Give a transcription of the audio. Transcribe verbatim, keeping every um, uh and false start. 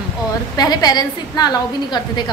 और पहले पेरेंट्स इतना अलाउ भी नहीं करते थे।